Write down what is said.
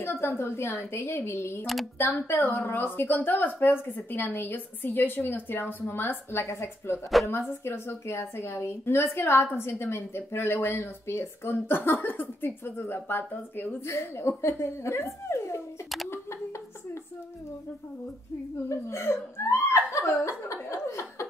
No tanto últimamente, ella y Billy son tan pedorros que con todos los pedos que se tiran ellos, si yo y Shubi nos tiramos uno más, la casa explota. Pero lo más asqueroso que hace Gaby, no es que lo haga conscientemente, pero le huelen los pies. Con todos los tipos de zapatos que use, le huelen los pies. No, no digas eso, mi amor, por favor, please. No, no, no, no. ¿Podemos cambiar?